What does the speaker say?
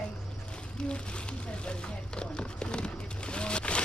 She said they had going 20 different ones.